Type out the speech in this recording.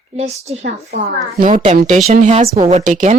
Lest he fall. No temptation has overtaken.